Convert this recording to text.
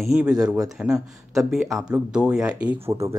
नहीं भी ज़रूरत है ना, तब भी आप लोग 2 या 1 फोटोग्राफ।